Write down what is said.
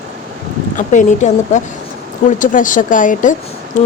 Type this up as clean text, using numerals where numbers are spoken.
അപ്പോൾ എണീറ്റ് വന്നപ്പോൾ കുളിച്ച് ഫ്രഷൊക്കെ ആയിട്ട്.